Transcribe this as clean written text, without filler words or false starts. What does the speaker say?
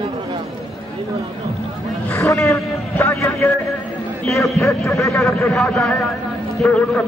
सुनील टांगिल के ये back to back अगर देखा जाए तो उनका।